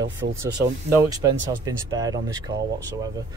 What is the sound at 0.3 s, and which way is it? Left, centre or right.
Speech, centre.